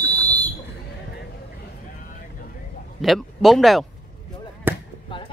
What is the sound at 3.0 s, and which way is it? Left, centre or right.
Speech, centre.